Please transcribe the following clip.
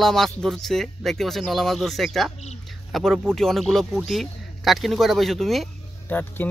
মাছ ধরছে, দেখতে পাচ্ছেন নলা মাছ ধরছে একটা। তারপরে পুঁটি, অনেকগুলো পুঁটি। টাটকিনি কয়টা পাইছো তুমি? টাটকিনি।